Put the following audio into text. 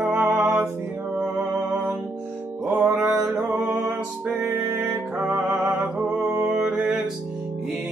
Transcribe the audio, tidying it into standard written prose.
Por los pecadores.